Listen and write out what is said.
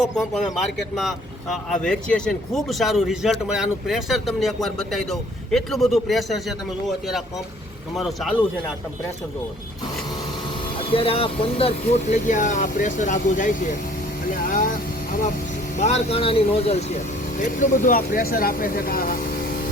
Pump અમે માર્કેટમાં આ વેચીએ છીએ અને ખૂબ સારું રિઝલ્ટ મળે. આનું પ્રેશર તમને એકવાર બતાવી દઉં, એટલું બધું પ્રેશર છે. તમે જુઓ, અત્યારે આ પંપ તમારો ચાલુ છે ને આ તમે પ્રેશર જુઓ. અત્યારે આ 15 ફૂટ લગી આ પ્રેશર આગું જાય છે અને આમાં 12 કાણાની નોઝલ છે. એટલું બધું આ પ્રેશર આપે છે કે આ.